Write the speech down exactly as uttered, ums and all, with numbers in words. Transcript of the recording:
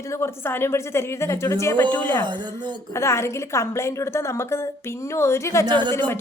കുറച്ച് സാധനം മേടിച്ച് തെരുവിരുന്ന് കച്ചവടം ചെയ്യാൻ പറ്റൂല. അതൊന്നും അത് ആരെങ്കിലും കംപ്ലൈന്റ് കൊടുത്താൽ നമുക്ക് പിന്നെ ഒരു കച്ചവടത്തിനും.